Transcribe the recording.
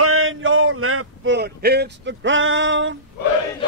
When your left foot hits the ground. When